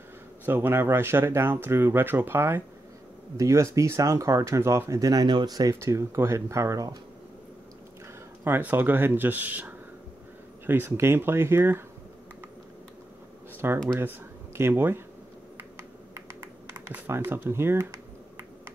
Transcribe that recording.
So whenever I shut it down through RetroPie, the USB sound card turns off, and then I know it's safe to go ahead and power it off. Alright, so I'll go ahead and just show you some gameplay here. Start with Game Boy. Let's find something here.